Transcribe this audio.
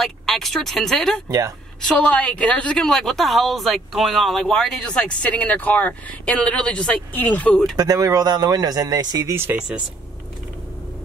Like extra tinted. Yeah. So like they're just gonna be like, what the hell is like going on? Like, why are they just like sitting in their car and literally just like eating food? But then we roll down the windows and they see these faces.